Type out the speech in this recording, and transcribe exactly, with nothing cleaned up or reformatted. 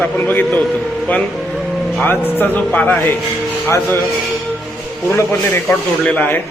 आपण बघितलं होतं, पण आजचा जो पारा आहे, आज पूर्णपणे रेकॉर्ड तोडलेला आहे.